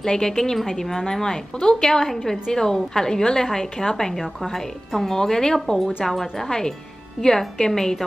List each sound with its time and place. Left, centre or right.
0.0 s a woman's voice: centre
5.0 s a woman's voice: centre
6.0 s a woman's voice: centre